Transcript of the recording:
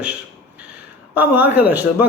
Ama arkadaşlar bak.